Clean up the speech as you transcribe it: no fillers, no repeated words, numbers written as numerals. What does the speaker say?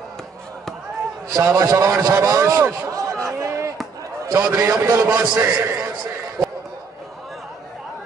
شاباش اعوان، شاباش۔ چوہدری عبدالباسط۔